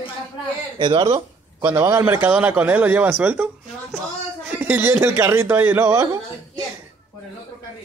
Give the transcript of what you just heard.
Eduardo, cuando van al Mercadona con él, ¿lo llevan suelto? Y llena el carrito ahí, ¿no? Abajo. Por el otro carril.